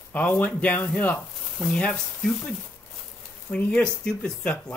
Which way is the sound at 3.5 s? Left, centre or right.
Centre.